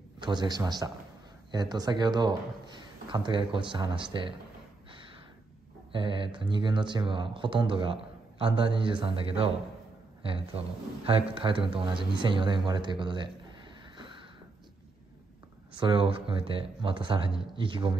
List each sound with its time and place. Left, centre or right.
0.2 s a man's voice: centre
5.9 s a man's voice: centre
13.9 s a sound: centre
15.8 s speech: centre